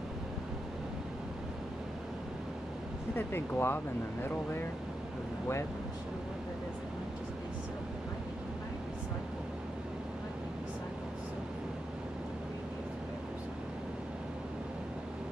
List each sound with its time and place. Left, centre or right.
3.2 s speech: left